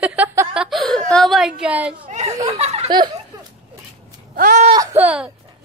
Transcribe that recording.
Oh my gosh. Oh.